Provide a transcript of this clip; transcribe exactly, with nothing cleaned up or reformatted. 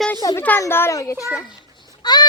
Arkadaşlar bir tane daha araba geçiyor.